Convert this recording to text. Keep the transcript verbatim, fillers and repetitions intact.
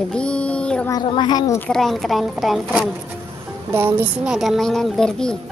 Barbie rumah-rumahan nih, keren keren keren keren. Dan di sini ada mainan Barbie.